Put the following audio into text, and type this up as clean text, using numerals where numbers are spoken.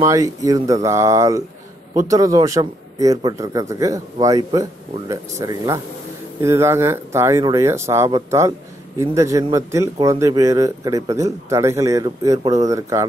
இருந்ததால் புத்திர தோஷம் ஏற்பட்டிருக்கிறதுக்கு வாய்ப்பு உண்டு. சரிங்களா? இதுதாங்க தாயினுடைய சாபத்தால் இந்த ஜென்மத்தில் குழந்தை பேறு கிடைப்பதில் தடைகள் ஏற்படுவதற்கான.